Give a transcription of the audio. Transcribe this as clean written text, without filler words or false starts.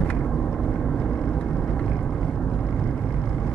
(no speech)